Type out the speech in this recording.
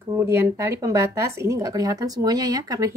Kemudian tali pembatas, ini nggak kelihatan semuanya ya karena